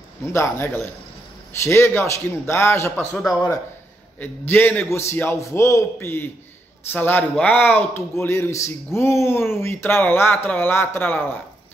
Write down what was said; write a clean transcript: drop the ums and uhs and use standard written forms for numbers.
Não dá, né, galera? Chega, acho que não dá, já passou da hora de negociar o Volpi, salário alto, goleiro inseguro e tralalá, tralalá, tralalá.